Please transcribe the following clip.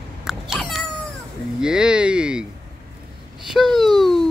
Yay! Shoo!